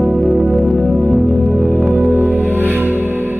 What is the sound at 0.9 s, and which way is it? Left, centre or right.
Music, right.